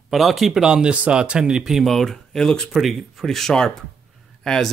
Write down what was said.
But I'll keep it on this 1080p mode. It looks pretty, pretty sharp as